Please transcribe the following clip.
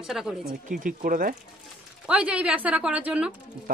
ব্যবসাটা করেছে। কি ঠিক করে দেয়? ওই যে এই ব্যবসাটা করার জন্য।